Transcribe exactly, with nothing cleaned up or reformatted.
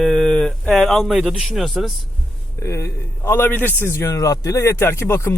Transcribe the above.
Eğer almayı da düşünüyorsanız e, alabilirsiniz gönül rahatlığıyla. Yeter ki bakımlı.